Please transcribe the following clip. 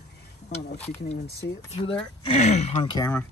I don't know if you can even see it through there on camera.